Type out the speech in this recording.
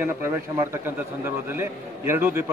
ಪ್ರವೇಶ ಮಾಡ್ತಕ್ಕಂಥ ಸಂದರ್ಭದಲ್ಲಿ ಎರಡೂ ದೀಪ.